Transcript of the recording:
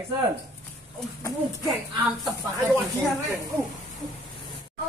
Action. Oke, antep. Ayo lagi.